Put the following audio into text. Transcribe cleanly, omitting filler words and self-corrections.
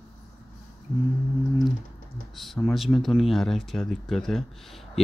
समझ में तो नहीं आ रहा है क्या दिक्कत है।